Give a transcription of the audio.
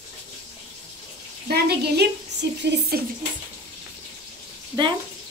Ben de geleyim. Sürpriz sürpriz. Ben.